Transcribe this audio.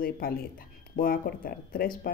De paleta. Voy a cortar tres.